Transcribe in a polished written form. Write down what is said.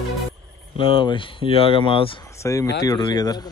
लो भाई, ये आ गया माल, सही मिट्टी उड़ रही है इधर।